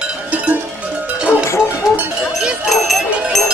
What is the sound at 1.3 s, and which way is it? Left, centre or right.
Music, left.